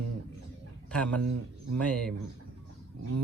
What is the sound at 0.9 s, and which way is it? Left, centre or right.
A man's voice, centre.